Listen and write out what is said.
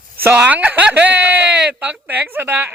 สอง เฮ้ย ต๊อกแตกชนะ